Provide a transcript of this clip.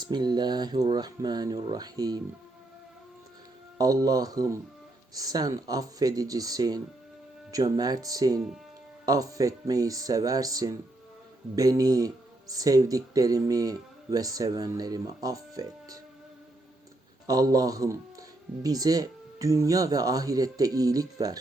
Bismillahirrahmanirrahim. Allah'ım sen affedicisin, cömertsin, affetmeyi seversin. Beni, sevdiklerimi ve sevenlerimi affet. Allah'ım bize dünya ve ahirette iyilik ver.